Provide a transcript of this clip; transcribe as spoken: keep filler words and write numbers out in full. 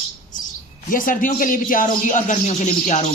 ये सर्दियों के लिए भी तैयार होगी और गर्मियों के लिए भी तैयार होगी।